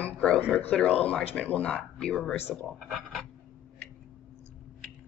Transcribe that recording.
Growth or clitoral enlargement will not be reversible.